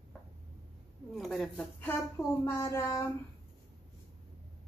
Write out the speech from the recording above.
A little bit of the purple madder.